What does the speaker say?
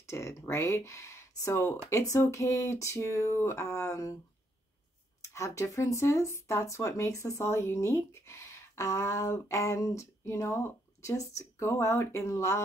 Right? So it's okay to have differences. That's what makes us all unique. And, you know, just go out in love.